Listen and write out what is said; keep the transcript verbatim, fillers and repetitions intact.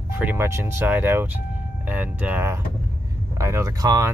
pretty much inside out, and uh, I know the cons.